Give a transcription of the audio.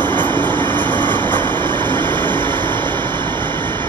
(no speech)